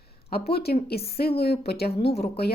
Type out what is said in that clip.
А потім із силою потягнув рукоятку.